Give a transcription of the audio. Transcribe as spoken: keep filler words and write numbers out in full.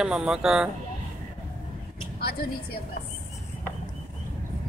मम्मा का। आ जाओ नीचे अब बस।